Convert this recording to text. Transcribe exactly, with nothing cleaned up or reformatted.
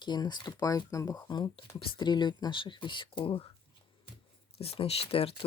Які наступають на Бахмут, обстрілюють наших військових. Знищити.